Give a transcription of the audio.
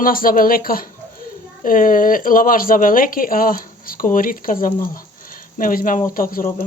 У нас завелика, лаваш завеликий, а сковорідка замала. Ми візьмемо отак, зробимо.